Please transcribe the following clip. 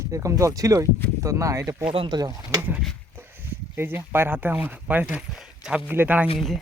এরকম জল ছিলই তো না, এটা পড়ন্ত জল, বুঝতে পারলে? এই যে পায়ের হাতে আমার পায়ে ছাপ গিলে দাঁড়ায় গেছে।